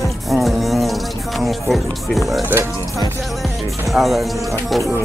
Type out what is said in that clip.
I don't fuck with shit like that. All I fuck with.